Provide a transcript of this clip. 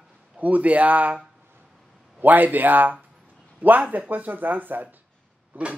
who they are, why they are. Once the questions are answered, because